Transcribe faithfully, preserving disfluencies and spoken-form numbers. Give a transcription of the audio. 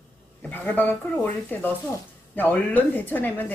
바글바글 끓어올릴 때 넣어서 그냥 얼른 데쳐내면 돼요.